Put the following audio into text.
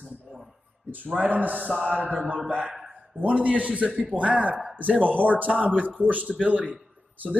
Lumborum. It's right on the side of their low back. One of the issues that people have is they have a hard time with core stability. So